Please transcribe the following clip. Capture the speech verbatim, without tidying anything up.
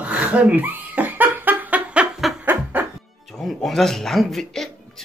Begin. Jong, ons was lank ek.